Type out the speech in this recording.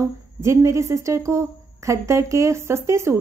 जिन मेरी सिस्टर को खद्दर के सस्ते सूट।